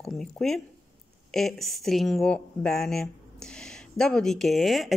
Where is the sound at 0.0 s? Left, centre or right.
Centre.